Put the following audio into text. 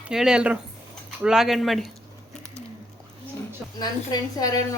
ಹೇಳಿ ಎಲ್ಲರೂ, vlog end ಮಾಡಿ. ನನ್ನ ಫ್ರೆಂಡ್ಸ್ ಯಾರ್ಯಾರು.